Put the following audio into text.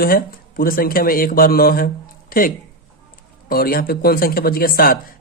है पूरे संख्या में एक बार 9 है, ठीक। और यहाँ पे कौन संख्या बच गया 7।